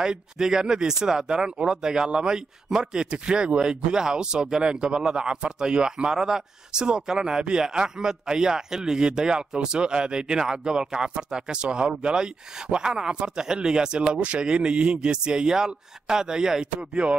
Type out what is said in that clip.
Deegaanadii sidaa daran ula dagaalamay markii Tigreegu ay gudaha u soo galeen gobolada Canfarta iyo Axmaarada. Sidoo kalena Abiy Axmed ayaa xilligii dagaalka uu soo aaday dhinaca gobolka Canfarta ka soo howlgalay, waxaana Canfarta xilligaasi lagu sheegay inay yihiin geesiyayaal. Aad ayaa Itoobiya oo.